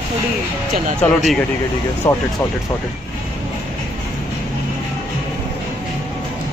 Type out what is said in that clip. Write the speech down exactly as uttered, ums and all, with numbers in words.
थोड़ी चलाता है। चलो ठीक है ठीक है ठीक है, sorted sorted sorted.